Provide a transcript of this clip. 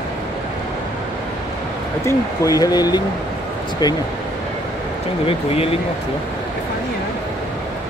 I think 过彼个 link 这边啊，将就欲过伊个 link 咯，是咯。 Funny 啊。